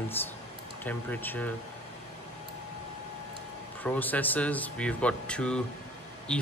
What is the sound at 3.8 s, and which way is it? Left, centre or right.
Speech, centre.